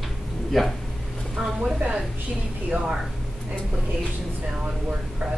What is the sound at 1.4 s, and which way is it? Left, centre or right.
Speech, right.